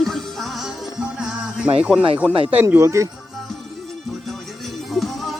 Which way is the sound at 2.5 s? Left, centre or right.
Right.